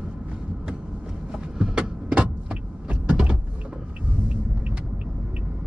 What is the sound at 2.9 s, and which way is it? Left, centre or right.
Power windows, right.